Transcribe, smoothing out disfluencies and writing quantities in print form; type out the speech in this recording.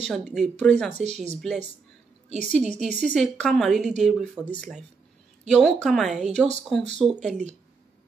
Dey praise am say she is blessed. You see say karma really dey real for this life. Your own karma, e just come so early.